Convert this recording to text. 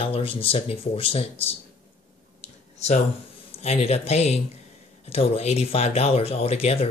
$74. So I ended up paying a total of $85 altogether.